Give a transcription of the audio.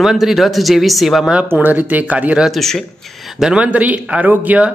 ધન્વંતરી રથ જેવી સેવામાં પૂર્ણ રીતે કાર્યરત છે. ધન્વંતરી આરોગ્ય.